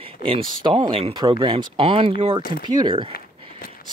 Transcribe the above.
Installing programs on your computer.